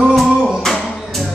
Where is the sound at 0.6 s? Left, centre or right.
Centre.